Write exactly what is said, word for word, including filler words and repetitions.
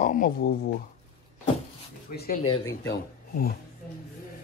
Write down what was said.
Calma, vovô. Depois você leva, então. Hum.